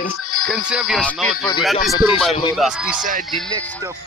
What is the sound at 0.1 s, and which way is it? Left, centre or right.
Music, left.